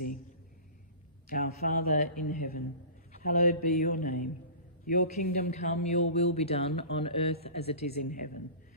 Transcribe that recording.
Our Father in heaven, hallowed be your name. Your kingdom come, your will be done on earth as it is in heaven.